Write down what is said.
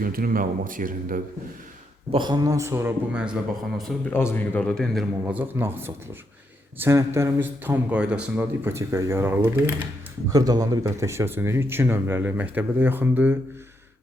Görüntünün məlumat yerindədir. Baxandan sonra, bu mənzilə baxandan sonra bir az miqdarda da endirim olacaq, nağd satılır. Sənədlərimiz tam qaydasındadır, ipotekaya yararlıdır. Xırdalanda bir daha təkrar söyləyim, 2 nömrəli məktəbə də yaxındır.